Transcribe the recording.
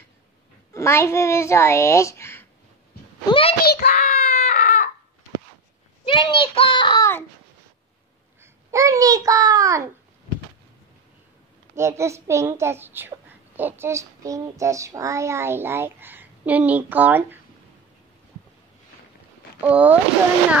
My favorite toy is Unicorn! Unicorn! Unicorn! This is pink, that's why I like unicorn. Oh, so.